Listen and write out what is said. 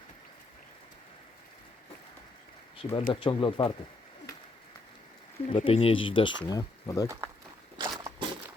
Szyberdak ciągle otwarty. Lepiej nie jeździć w deszczu, nie? Madek?